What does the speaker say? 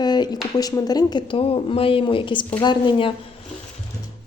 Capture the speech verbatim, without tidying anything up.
І купуєш мандаринки, то маємо якесь повернення.